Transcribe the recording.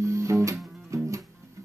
(no speech)